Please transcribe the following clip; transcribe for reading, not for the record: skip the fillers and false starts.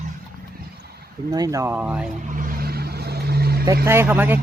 คุณน้อยหน่อย ใกล้ๆ เข้ามาใ